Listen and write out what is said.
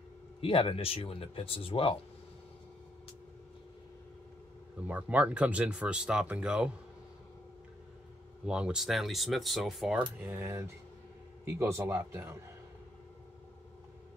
He had an issue in the pits as well. And Mark Martin comes in for a stop and go, along with Stanley Smith so far, and he goes a lap down.